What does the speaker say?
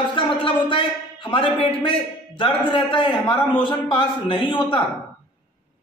कब्ज का मतलब होता है हमारे पेट में दर्द रहता है, हमारा मोशन पास नहीं होता।